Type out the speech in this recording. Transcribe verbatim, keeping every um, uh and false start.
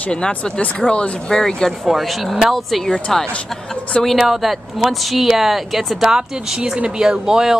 That's what this girl is very good for. She melts at your touch. So we know that once she uh, gets adopted, she's gonna be a loyal